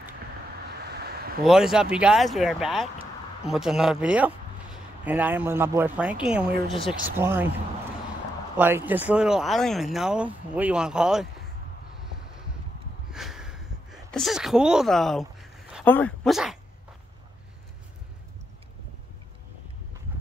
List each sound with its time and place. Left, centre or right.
0.9 s vehicle: right
1.4 s speech: centre
8.5 s speech: centre
13.1 s a sound: centre
14.1 s speech: centre